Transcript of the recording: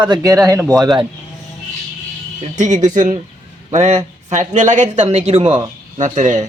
গেরা হেন ভয় পাই। ঠিকই কইছেন, মানে পাইপ নিয়ে লাগাই দিতাম নাকি রুম নাতেরে।